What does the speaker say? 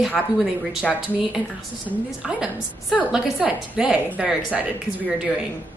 Happy when they reached out to me and asked to send me these items. So like I said, today, very excited because we are doing